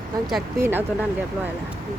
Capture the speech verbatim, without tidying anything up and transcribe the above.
หลังจากปีนเอาตัวนั้นเรียบร้อยแล้ว.